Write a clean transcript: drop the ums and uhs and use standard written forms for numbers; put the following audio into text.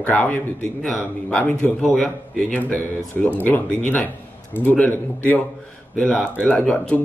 Cáo anh em thì tính là mình bán bình thường thôi á, thì anh em thể sử dụng một cái bảng tính như này. Ví dụ đây là cái mục tiêu, đây là cái lợi nhuận trung.